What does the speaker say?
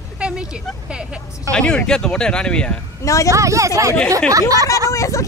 Hey, make it. Hey, hey. I knew you'd get the water and run away. Ah. No, just yes, right. Okay. You want run away, it's okay.